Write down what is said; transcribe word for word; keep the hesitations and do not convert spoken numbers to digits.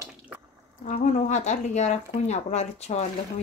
አሁን ውሃ ጣል እያረኩኝ አቁላልቸዋለሁኝ።